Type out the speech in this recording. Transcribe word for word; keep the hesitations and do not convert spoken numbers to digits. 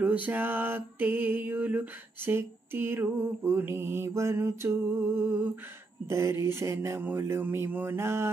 శాక్తేయులు శక్తి రూపుని వనుచు దర్శనములు మిమునా.